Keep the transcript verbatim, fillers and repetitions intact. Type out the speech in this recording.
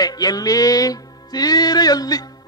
ಎಲ್ಲಿ? ಸೀರೆಯಲ್ಲಿ.